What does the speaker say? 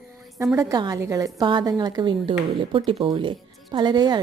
നമ്മുടെ കാലുകൾ, പാദങ്ങളൊക്കെ വിണ്ടുപോകില്ലേ, പൊട്ടിപ്പോവില്ലേ? പലരെയും.